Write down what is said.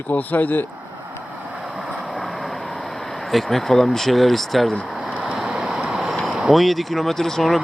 Olsaydı ekmek falan bir şeyler isterdim. 17 kilometre sonra.